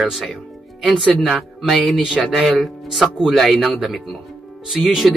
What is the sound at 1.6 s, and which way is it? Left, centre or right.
Speech, centre.